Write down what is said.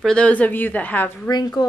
For those of you that have wrinkles,